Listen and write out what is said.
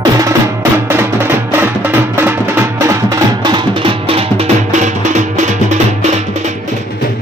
(no speech)